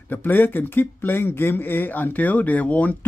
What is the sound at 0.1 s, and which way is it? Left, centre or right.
Speech, left.